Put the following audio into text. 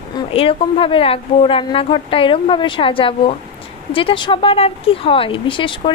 এরকমভাবে রাখবো, রান্নাঘরটা এরমভাবে সাজাবো, যেটা সবার আর কি হয়, বিশেষ করে।